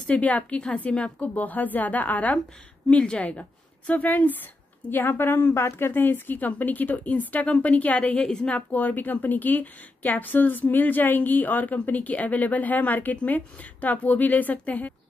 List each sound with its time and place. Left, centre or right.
0.0 s a woman's voice: left
1.3 s a woman's voice: left
8.2 s a woman's voice: centre
8.5 s a woman's voice: left